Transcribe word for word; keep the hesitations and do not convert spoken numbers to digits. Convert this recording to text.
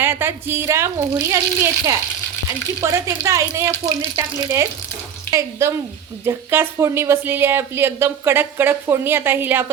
आता जिरा, मोहरी आणि मेथ्या आणखी परत एकदा आईने या फोडणीत टाकलेल्या आहेत. एकदम झक्कास फोडणी बसलेली आहे आपली, एकदम कडक कडक फोडणी. आता हिला आपण.